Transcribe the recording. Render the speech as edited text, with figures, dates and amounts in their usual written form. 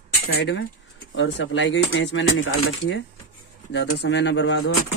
Side में, और supply की भी पेंच मैंने निकाल रखी है, ज़्यादा समय ना बर्बाद हो।